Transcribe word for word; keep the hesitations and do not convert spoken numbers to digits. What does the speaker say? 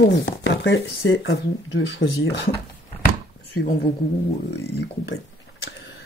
Pour vous. Après, c'est à vous de choisir, suivant vos goûts et compagnie.